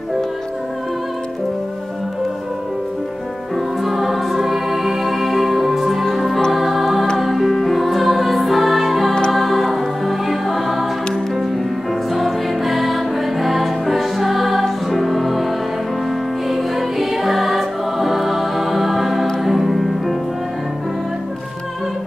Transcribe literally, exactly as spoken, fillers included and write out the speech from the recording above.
Don't dream too far, don't lose sight of who you are. Don't remember that rush of joy. He could be that boy.